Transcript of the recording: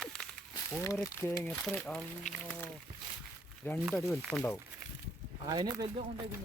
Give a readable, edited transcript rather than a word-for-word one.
ഓരോ കേങ്ങ എത്ര അല്ലോ, 2 അടി വലിപ്പമുണ്ടാവും. അതിനെ വലിയ കൊണ്ടേക്കുന്നു.